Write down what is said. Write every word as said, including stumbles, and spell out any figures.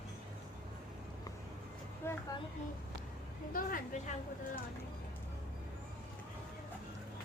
เมื่อครั้งมึงมึงต้องหันไปทางกูตลอดนะ